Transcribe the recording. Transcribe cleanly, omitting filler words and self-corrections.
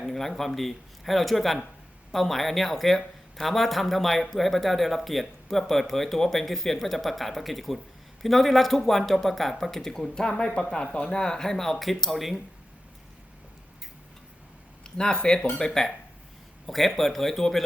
1 ล้านความดี ให้เราช่วยกันเป้าหมายอันเนี้ยโอเค ถามว่าทำทำไมเพื่อให้พระเจ้าได้รับเกียรติเพื่อเปิดเผยตัวว่าเป็นคริสเตียนเพื่อจะประกาศพระกิตติคุณ พี่น้องที่รักทุกวันจะประกาศพระกิตติคุณ ถ้าไม่ประกาศต่อหน้าให้มาเอาคลิปเอาลิงก์ หน้าเฟซผมไปแปะ โอเค เปิดเผยตัวไป